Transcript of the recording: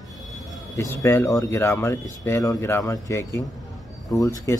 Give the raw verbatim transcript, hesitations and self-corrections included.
Spell और grammar spell और grammar checking tools के।